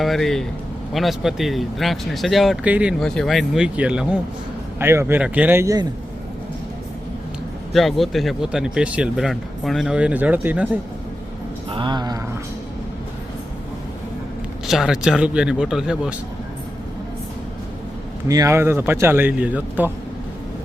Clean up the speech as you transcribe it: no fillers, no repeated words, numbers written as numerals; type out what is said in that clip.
વારી વનસ્પતિ દ્રાક્ષની સજાવટ કરી ને પછી વાઈન મૂકી, એટલે હું આવ્યા ભેરા ઘેરાઈ જાય ને. જો આ ગોતે છે પોતાની સ્પેશિયલ બ્રાન્ડ, પણ એને હવે એને જડતી નથી. હા, 4000 રૂપિયાની બોટલ છે બોસ. ની આવે તો 50 લઈ લે જતો.